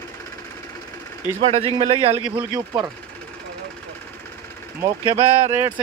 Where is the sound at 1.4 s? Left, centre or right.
Right.